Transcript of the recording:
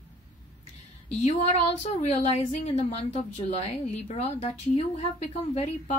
You are also realizing in the month of July, Libra, that you have become very